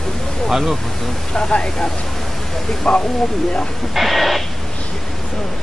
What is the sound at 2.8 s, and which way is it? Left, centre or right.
Speech, left.